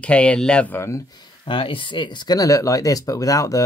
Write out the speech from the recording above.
K11. It's going to look like this, but without the